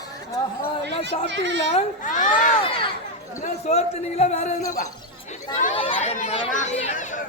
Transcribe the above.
ஆஹா, எல்லாம் சாப்பிட்டீங்களா? என்ன சோறு தின்னீங்களா வேற என்ன?